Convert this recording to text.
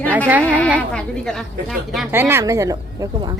ใช้ ถ่ายอยู่ดีกันอ่ะ น้ำกินน้ำ ใช้น้ำได้ใช่ลูก เดี๋ยวขึ้นมา